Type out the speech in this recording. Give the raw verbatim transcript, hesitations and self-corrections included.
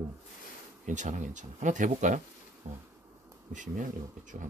괜찮아, 괜찮아. 한번 대볼까요? 어, 보시면 이렇게 쭉.